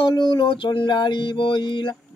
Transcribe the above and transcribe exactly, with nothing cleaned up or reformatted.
ଲୋ ଚଣ୍ଡାଳି ବୋଇଲା।